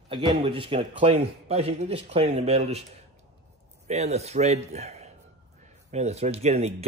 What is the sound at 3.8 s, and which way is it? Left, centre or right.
Speech, right.